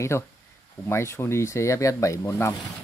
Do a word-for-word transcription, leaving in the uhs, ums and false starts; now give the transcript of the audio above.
Thôi. Cục máy Sony xê ép ét bảy một năm.